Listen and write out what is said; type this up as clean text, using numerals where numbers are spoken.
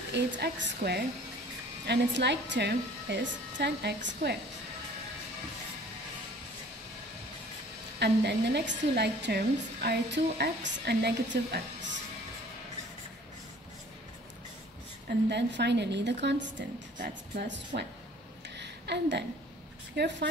8x squared, and its like term is 10x squared. And then the next two like terms are 2x and negative x. And then finally the constant, that's plus 1. And then your